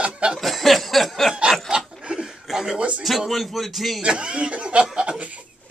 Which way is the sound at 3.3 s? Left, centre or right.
Centre.